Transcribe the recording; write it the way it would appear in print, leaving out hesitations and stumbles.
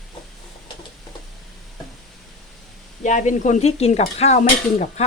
ยายเป็นคนที่กินกับข้าวไม่กินกับข้าว